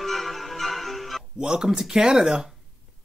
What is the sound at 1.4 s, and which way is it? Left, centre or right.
Speech, right.